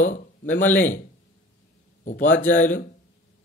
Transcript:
మిమ్మల్ని ఉపాధ్యాయులు.